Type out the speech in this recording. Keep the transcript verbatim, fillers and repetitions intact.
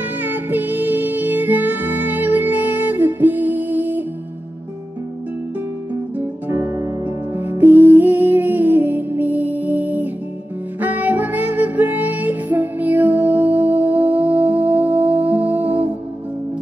Happy that I will ever be. Believe in me, I will never break from you.